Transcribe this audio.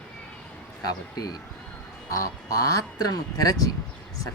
కాబట్టి ఆ పాత్రను తెరచి.